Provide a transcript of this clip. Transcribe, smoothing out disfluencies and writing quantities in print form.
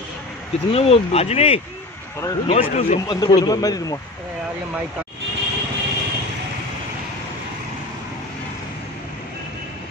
कितने वो अंजलि, अंदर मैं दे दूंगा। यार ये माइक।